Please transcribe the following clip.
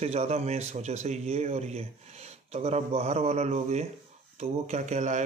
से ज़्यादा मेश हो, जैसे ये और ये, तो अगर आप बाहर वाला लोगे तो वो क्या कहलाएगा?